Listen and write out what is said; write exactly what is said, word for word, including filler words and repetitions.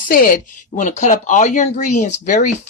Said, you wanna cut up all your ingredients very